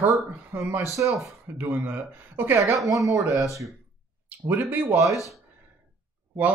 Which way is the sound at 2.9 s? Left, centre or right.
Right.